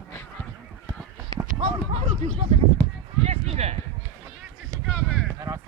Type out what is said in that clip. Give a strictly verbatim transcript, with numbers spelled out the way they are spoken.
Powrót, powrót już! Jest Mirek! Teraz.